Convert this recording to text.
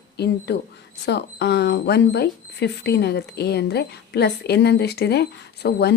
Into, so 1 by 15 ಆಗುತ್ತೆ A ಅಂದರೆ, plus N ಅಂದರೆ ಎಷ್ಟಿದೆ? So one.